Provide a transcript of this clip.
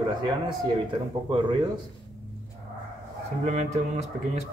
Vibraciones y evitar un poco de ruidos. Simplemente unos pequeños